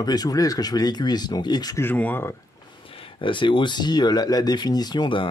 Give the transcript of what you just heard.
Un peu essoufflé parce que je fais les cuisses, donc excuse-moi. C'est aussi la définition